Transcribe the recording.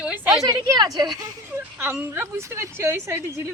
ওই সাইডে কি আছে? আমরা বুঝতে পারছি ওই সাইডে ঝিলি।